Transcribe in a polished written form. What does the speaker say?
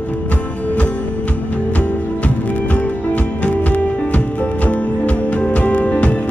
(no speech)